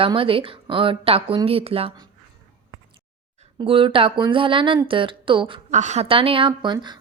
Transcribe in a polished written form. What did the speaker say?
टाकून घेतला. गूळ टाकून झाल्यानंतर तो हाताने आपण.